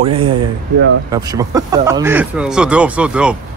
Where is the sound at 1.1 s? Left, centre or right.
Centre.